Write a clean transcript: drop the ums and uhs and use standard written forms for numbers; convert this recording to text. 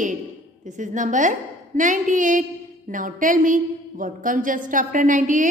This is number 98. Now tell me what comes just after 98?